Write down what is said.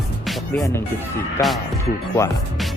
ดอกเบี้ย 1.49 ถูกกว่า